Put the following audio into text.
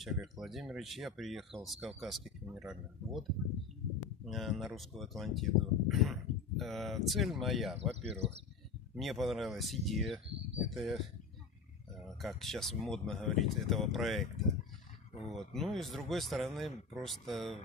Олег Владимирович. Я приехал с Кавказских минеральных вод на русскую Атлантиду. Цель моя, во-первых, мне понравилась идея, это, как сейчас модно говорить, этого проекта. Вот. Ну и с другой стороны, просто